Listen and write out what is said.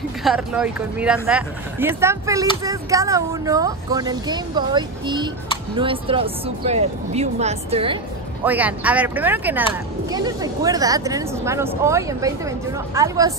Carlo y con Miranda y están felices cada uno con el Game Boy y nuestro Super Viewmaster. Oigan, a ver, primero que nada, ¿qué les recuerda tener en sus manos hoy en 2021 algo así?